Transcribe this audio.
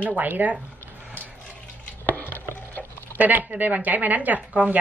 Nó quậy đó. Đây đây, đây bàn chải mẹ đánh cho con.